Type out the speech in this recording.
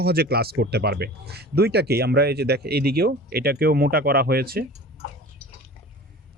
সহজে ক্লাস করতে পারবে। দুইটাকেই আমরা এই যে দেখ, এদিকেও এটাকেও মোটা করা হয়েছে।